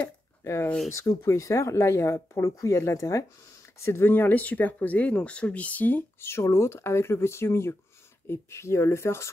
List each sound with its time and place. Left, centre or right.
0.4 s speech: left
6.3 s speech: left